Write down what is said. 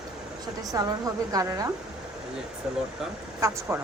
সাথে সালোয়ার হবে গারারা, এই যে সালোয়ারটা কাজ করা।